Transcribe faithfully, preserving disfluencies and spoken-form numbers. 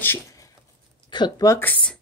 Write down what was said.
Cookbooks.